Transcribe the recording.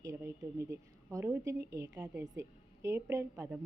29, Varuthini Ekadashi April 13.